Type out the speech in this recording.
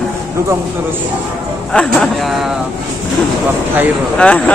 Dukung terus ya Bang Khairul.